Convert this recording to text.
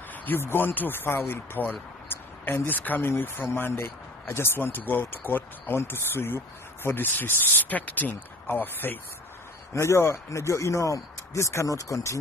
You've gone too far, Willy Paul. And this coming week from Monday, I just want to go to court. I want to sue you for disrespecting our faith. Unajua, this cannot continue.